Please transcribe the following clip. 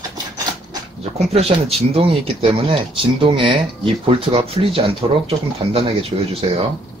이제 콤프레셔는 진동이 있기 때문에 진동에 이 볼트가 풀리지 않도록 조금 단단하게 조여주세요.